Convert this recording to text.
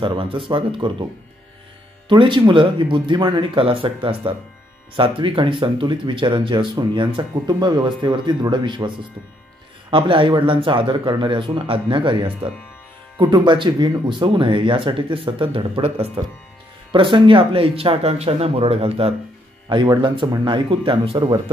सर्वांचं स्वागत करतो. तुळेची मुलं ही बुद्धिमान आणि कलासक्त असतात. सात्विक आणि संतुलित विचारांची असून यांचा कुटुंब व्यवस्थेवरती दृढ विश्वास असतो. आपल्या आईवडिलांचा आदर करणारे असून आज्ञाकारी असतात. कुटुंबाची वीण उसवू नये यासाठी ते सतत धडपडत असतात. प्रसंगी आपल्या इच्छा आकांक्षांना मुरड घालतात. आईवडिलांचं म्हणणं ऐकून त्यानुसार वर्तन.